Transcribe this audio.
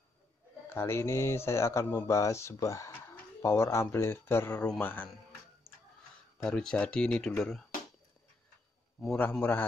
Kali ini saya akan membahas sebuah power amplifier rumahan. Baru jadi ini dulur. Murah-murah.